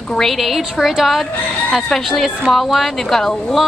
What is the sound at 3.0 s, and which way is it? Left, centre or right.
Speech, centre.